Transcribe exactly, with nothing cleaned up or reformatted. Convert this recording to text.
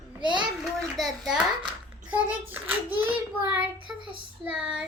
Ve burada da kare gibi değil bu arkadaşlar.